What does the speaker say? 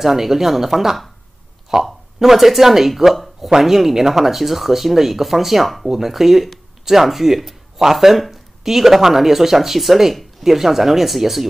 这样的一个量能的放大。好，那么在这样的一个环境里面的话呢，其实核心的一个方向，我们可以这样去划分。第一个的话呢，例如说像汽车类，例如像燃料电池也是有。